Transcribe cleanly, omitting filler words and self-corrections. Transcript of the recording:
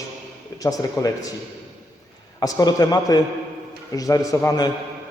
Czas rekolekcji. A skoro tematy już zarysowane